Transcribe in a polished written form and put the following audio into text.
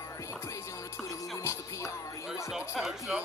You crazy on the Twitter, we need the PR. You out of control.